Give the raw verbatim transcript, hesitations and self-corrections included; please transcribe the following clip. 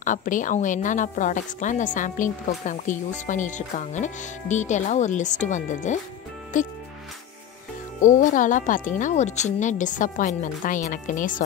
அப்படியே அவங்க என்னென்ன ப்ராடக்ட்ஸ்க்கெலாம் இந்த சாம்பிளிங் ப்ரோக்ராம்க்கு யூஸ் பண்ணிகிட்ருக்காங்கன்னு டீட்டெயிலாக ஒரு லிஸ்ட்டு வந்தது. ஓவராலாக பார்த்தீங்கன்னா ஒரு சின்ன டிஸப்பாயின்மெண்ட் தான் எனக்குன்னே.